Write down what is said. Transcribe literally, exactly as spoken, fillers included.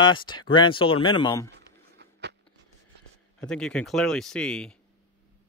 Last grand solar minimum, I think you can clearly see.